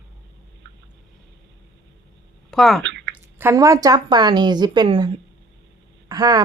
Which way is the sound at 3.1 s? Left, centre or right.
Centre.